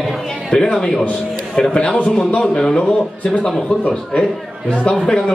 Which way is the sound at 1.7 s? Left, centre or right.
Left.